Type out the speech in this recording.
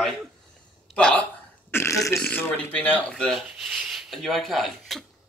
But because this has already been out of the... Are you okay?